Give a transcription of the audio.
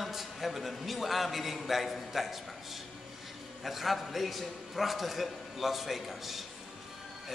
Hebben we een nieuwe aanbieding bij Van Teijsma's. Het gaat om deze prachtige Las Vegas.